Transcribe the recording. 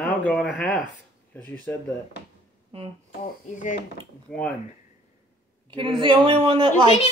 Now going a half, because you said that. Oh, you said 1. Kenny's the only one that likes.